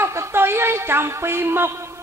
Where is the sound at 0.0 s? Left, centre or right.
Right.